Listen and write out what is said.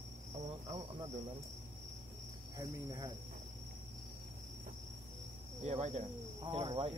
I'm not doing nothing. Had mean to have it. Yeah, right there. Hit him right.